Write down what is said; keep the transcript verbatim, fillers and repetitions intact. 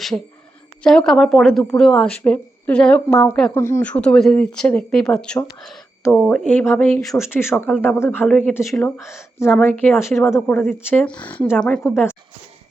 যাই হোক, আবার পরে দুপুরেও আসবে। তো যাই হোক, মা ওকে এখন সুতো বেঁধে দিচ্ছে, দেখতেই পাচ্ছ। তো এইভাবেই ষষ্ঠীর সকালটা আমাদের ভালোই কেটেছিল। জামাইকে আশীর্বাদও করে দিচ্ছে, জামাই খুব ব্যস্ত।